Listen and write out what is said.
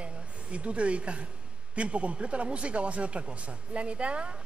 ¿Y tú te dedicas tiempo completo a la música o haces otra cosa? La mitad.